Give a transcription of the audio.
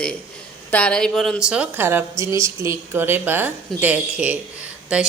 তারাই বরঞ্চ খারাপ জিনিস ক্লিক করে বা দেখে। তাই।